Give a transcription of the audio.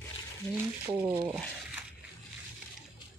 Ayan po.